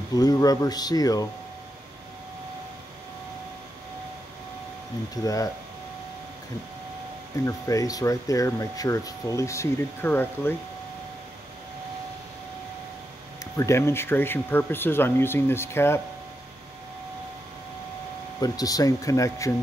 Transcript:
Blue rubber seal into that interface right there. Make sure it's fully seated correctly. For demonstration purposes, I'm using this cap, but it's the same connection.